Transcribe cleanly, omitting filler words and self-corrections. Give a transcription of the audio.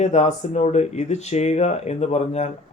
ദാസനോട് ഇത് ചെയ്യുക എന്ന് പറഞ്ഞാൽ.